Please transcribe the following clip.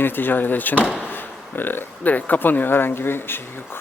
Yeni ticariler için böyle direkt kapanıyor, herhangi bir şey yok.